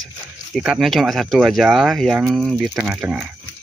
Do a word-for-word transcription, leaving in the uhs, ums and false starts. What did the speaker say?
Ikatnya cuma satu aja yang di tengah-tengah.